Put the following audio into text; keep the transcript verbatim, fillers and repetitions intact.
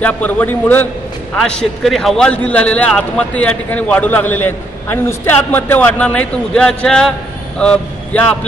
त्या परवडीमुळं आज शेतकरी हवालदिल झालेले आहे, आत्महत्या या ठिकाणी वाढू लागलेल्या आहेत आणि नुसत्या आत्महत्या वाढणार नाही तर उद्याच्या या आपल्या.